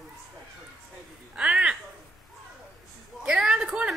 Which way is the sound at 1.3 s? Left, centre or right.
Centre.